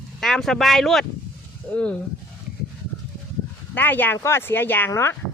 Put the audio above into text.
ตามสบายรวด ได้อย่างก็เสียอย่างเนาะ